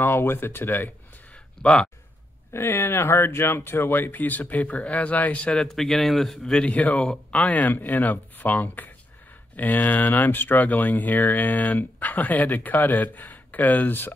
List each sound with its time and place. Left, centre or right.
0.0 s speech: left
1.6 s speech: centre
2.5 s speech: left
4.1 s speech: left
4.7 s speech: centre
5.0 s speech: centre
5.6 s speech: centre
7.5 s speech: left